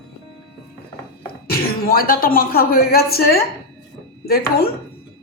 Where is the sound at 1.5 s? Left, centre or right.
Left.